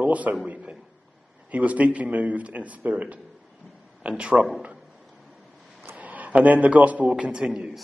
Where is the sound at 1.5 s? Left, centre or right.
Right.